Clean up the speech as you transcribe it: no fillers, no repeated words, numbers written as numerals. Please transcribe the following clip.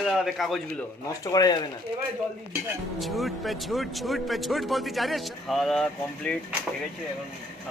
হবে, কাগজগুলো নষ্ট করা যাবে না। ঝুট পে ঝুট, ঝুট পে ঝুট বলতে জানিস। খাওয়া দাওয়া কমপ্লিট, ঠিক আছে। এখন।